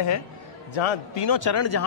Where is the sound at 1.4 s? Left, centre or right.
Left.